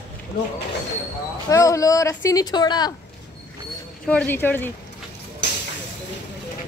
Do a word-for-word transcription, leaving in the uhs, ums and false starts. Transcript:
ओ लो रस्सी नहीं छोड़ा, छोड़ दी छोड़ दी।